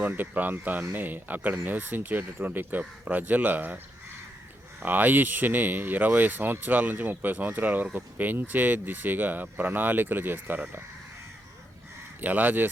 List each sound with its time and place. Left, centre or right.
0.0 s speech: right
4.8 s speech: right
12.2 s speech: right